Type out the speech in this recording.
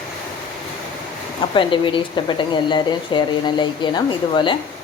അപ്പോൾ എന്റെ വീഡിയോ ഇഷ്ടപ്പെട്ടെങ്കിൽ എല്ലാവരെയും ഷെയർ ചെയ്യണം, ലൈക്ക് ചെയ്യണം. ഇതുപോലെ.